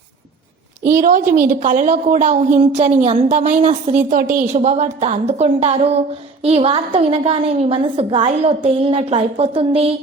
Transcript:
ఈరోజు మీరు కలలో కూడా ఊహించని అందమైన స్త్రీతోటి శుభవార్త అందుకుంటారు. ఈ వార్త వినగానే మీ మనసు గాలిలో తేలినట్లు అయిపోతుంది.